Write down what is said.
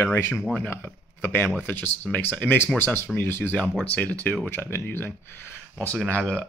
Generation 1, the bandwidth, it just doesn't make sense. It makes more sense for me to just use the onboard SATA 2, which I've been using. I'm also going to have a